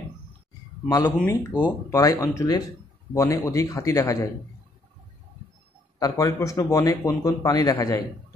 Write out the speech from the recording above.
মালভূমি ও তরাই অঞ্চলের বনে অধিক হাতি দেখা যায়। তারপরের প্রশ্ন, বনে কোন কোন প্রাণী দেখা যায়?